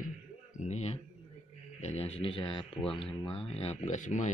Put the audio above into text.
Ini ya. Dan yang sini saya buang semua ya, enggak semua.